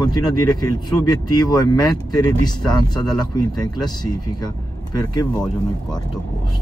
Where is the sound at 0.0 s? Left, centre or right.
Centre.